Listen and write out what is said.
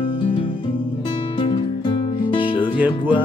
Je viens boire.